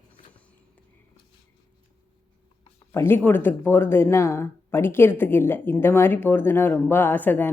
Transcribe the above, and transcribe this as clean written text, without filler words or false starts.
பள்ளிக்கூடத்துக்கு போகிறதுன்னா படிக்கிறதுக்கு இல்லை, இந்த மாதிரி போகிறதுனா ரொம்ப ஆசை தானே.